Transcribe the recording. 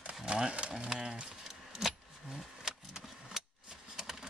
Alright, and then.